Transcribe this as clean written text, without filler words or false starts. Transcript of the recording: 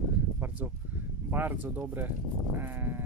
Bardzo, bardzo dobre.